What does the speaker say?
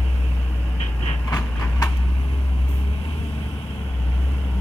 (no speech)